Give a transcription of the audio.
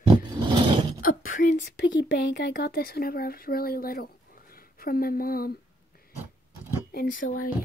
A Prince piggy bank. I got this whenever I was really little from my mom. And so I